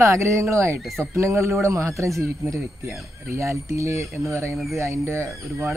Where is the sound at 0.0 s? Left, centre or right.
Right.